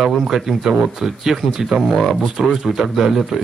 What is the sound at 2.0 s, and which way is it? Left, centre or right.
Speech, centre.